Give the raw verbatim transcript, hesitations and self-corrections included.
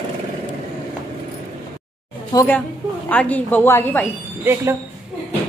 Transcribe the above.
हो गया, आ गई बहू, आ गई भाई, देख लो।